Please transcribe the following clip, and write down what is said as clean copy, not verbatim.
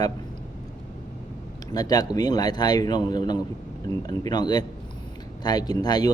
ครับ นอกจากก็มีหลายถ่ายพี่น้อง พี่น้องเอ้ย ถ่ายกินถ่ายอยู่